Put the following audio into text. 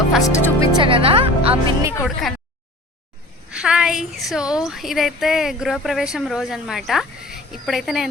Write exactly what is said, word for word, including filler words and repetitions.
First చూపించా కదా ఆ పిన్ని కొడుకు. హాయ్, సో ఇదైతే గృహప్రవేశం రోజు అనమాట. ఇప్పుడైతే నేను.